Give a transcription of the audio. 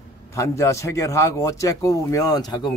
단자 체결하고 잭 꼽으면 작업.